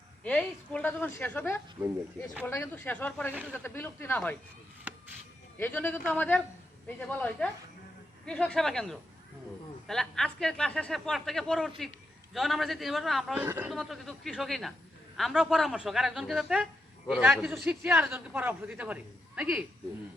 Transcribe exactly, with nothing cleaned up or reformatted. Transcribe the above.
এই স্কুলটা যখন শেষ হবে, এই স্কুলটা কিন্তু শেষ হওয়ার পরে কিন্তু যাতে বিলুপ্তি না হয়, এই জন্য কিন্তু আমাদের এই যে বলা হয়েছে কৃষক সেবা কেন্দ্র। তাহলে আজকের ক্লাস শেষের পর থেকে পরবর্তী যখন আমরা যে তিন বছর, আমরা শুধুমাত্র কিন্তু কৃষকই না, আমরাও পরামর্শক, আরেকজনকে যাতে যা কিছু শিখছি আরেকজনকে পরামর্শ দিতে পারি, নাকি?